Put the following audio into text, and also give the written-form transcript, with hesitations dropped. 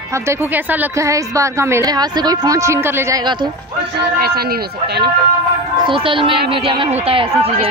अब देखो कैसा लगता है इस बार का मेले। हाथ से कोई फोन छीन कर ले जाएगा तो ऐसा नहीं हो सकता है ना, सोशल में मीडिया में होता है ऐसी चीजें।